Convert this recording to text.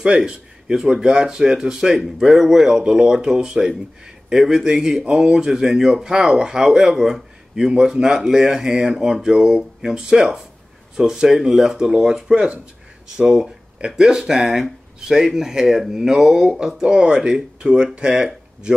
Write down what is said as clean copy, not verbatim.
Face. Here's what God said to Satan. Very well, the Lord told Satan, everything he owns is in your power. However, you must not lay a hand on Job himself. So Satan left the Lord's presence. So at this time, Satan had no authority to attack Job.